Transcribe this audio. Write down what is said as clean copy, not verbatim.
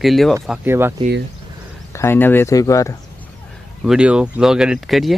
લેવા ફાકી બાકી ખાઈને હવે થોડીક વાર video blog edit કરીએ.